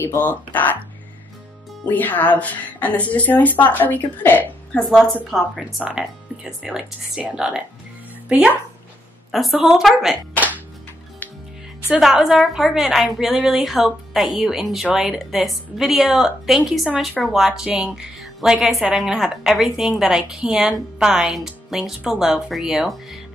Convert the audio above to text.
Table that we have, and this is just the only spot that we could put it. It has lots of paw prints on it because they like to stand on it. But yeah, that's the whole apartment. So that was our apartment. I really, really hope that you enjoyed this video. Thank you so much for watching. Like I said, I'm gonna have everything that I can find linked below for you.